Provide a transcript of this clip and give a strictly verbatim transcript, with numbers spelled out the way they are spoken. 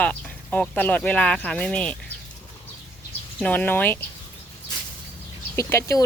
ออกตลอดเวลาค่ะแม่แม่ นอนน้อย ปิกาจู